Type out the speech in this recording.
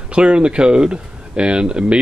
Clearing the code and immediately.